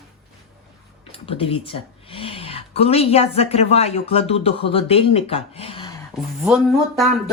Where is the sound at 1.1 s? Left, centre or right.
Left.